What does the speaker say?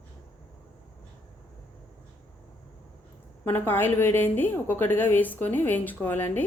మనకు ఆయిల్ వేడైంది, ఒక్కొక్కటిగా వేసుకొని వేయించుకోవాలండి.